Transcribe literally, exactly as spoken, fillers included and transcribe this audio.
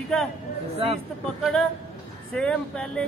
ठीक है, शिस्त पकड़ सेम पहले।